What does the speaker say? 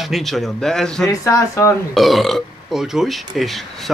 Nincs nagyon, de ez viszont 130. Olcsó is, és